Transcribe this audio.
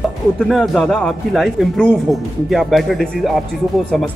उतना ज़्यादा आपकी लाइफ इंप्रूव होगी, क्योंकि आप बेटर डिसीजन, आप चीज़ों को समझ।